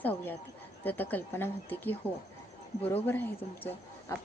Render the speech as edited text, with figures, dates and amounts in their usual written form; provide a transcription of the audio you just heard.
जाऊयात. तर आता कल्पना म्हणते की हो, बरोबर आहे तुमचं.